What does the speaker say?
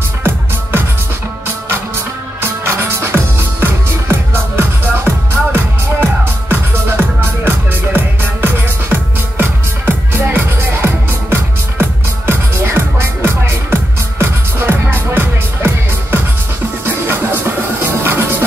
If you can't love yourself, how the hell you gonna love somebody else? Can I get an amen here? You gotta ask me. Yeah, I'm important, but I'm not going to make friends.